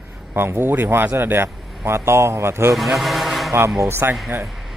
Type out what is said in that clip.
Hoàng Vũ thì hoa rất là đẹp, hoa to và thơm nhé, hoa màu xanh đấy.